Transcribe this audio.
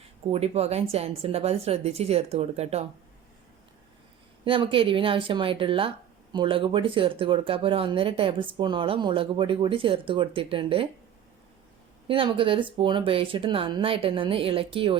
കൂടി പോകാൻ ചാൻസ് ഉണ്ട്. അപ്പോൾ അത് ശ്രദ്ധിച്ച് ചേർത്ത് കൊടുക്കുക കേട്ടോ. ഇനി നമുക്ക് എരിവിനാവശ്യമായിട്ടുള്ള മുളക് പൊടി ചേർത്ത് കൊടുക്കുക. അപ്പോൾ ഒരു 1.5 ടേബിൾ സ്പൂണോളം മുളക് പൊടി കൂടി ചേർത്ത് കൊടുത്തിട്ടുണ്ട്. ഇനി നമുക്കിതൊരു സ്പൂൺ ഉപയോഗിച്ചിട്ട് നന്നായിട്ട് തന്നെ ഒന്ന് ഇളക്കി.